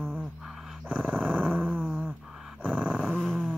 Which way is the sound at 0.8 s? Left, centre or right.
Right.